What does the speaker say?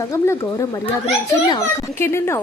సంఘంలో గౌరవ మర్యాదలు ఇంకెన్నో.